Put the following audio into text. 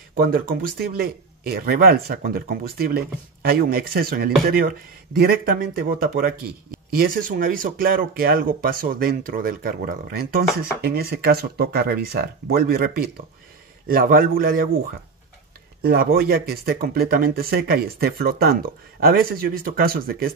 Cuando el combustible rebalsa, cuando el combustible hay un exceso en el interior, directamente bota por aquí. Y ese es un aviso claro que algo pasó dentro del carburador. Entonces, en ese caso toca revisar. Vuelvo y repito, la válvula de aguja, la boya que esté completamente seca y esté flotando. A veces yo he visto casos de que